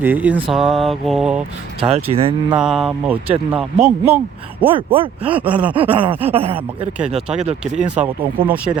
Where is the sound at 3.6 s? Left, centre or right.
Centre.